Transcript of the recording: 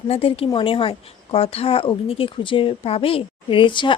আপনাদের কি মনে হয় কথা অগ্নিকে খুঁজে পাবে? রেচা।